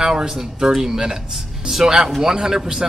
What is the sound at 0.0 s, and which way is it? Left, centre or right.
Speech, centre.